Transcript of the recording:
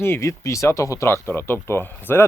Від 50-го трактора. Тобто заряд.